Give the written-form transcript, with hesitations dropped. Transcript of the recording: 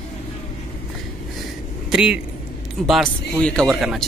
3 bars को ये cover करना चाहिए।